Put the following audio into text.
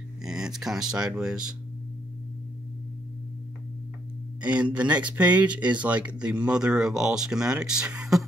And it's kind of sideways. And the next page is like the mother of all schematics.